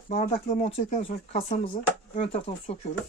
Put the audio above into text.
Bardaklığı monte ettikten sonra kasamızı ön taraftan sokuyoruz.